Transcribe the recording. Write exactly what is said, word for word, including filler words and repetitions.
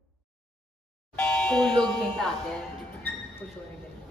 Cool लोग यहीं पे आते हैं खुश होने के लिए।